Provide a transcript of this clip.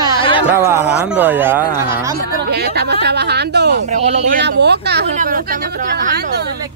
Trabajando allá. Trabajando, pero estamos trabajando. Hombre, con la boca. Con la boca estamos trabajando.